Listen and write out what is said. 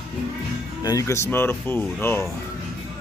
And you can smell the food. Oh.